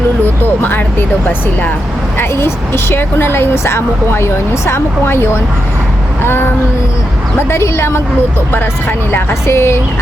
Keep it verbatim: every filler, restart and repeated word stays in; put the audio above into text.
Luluto, maarte daw ba sila? Ah, i- i-share ko na lang yung sa amo ko ngayon. Yung sa amo ko ngayon, um, madali lang magluto para sa kanila kasi.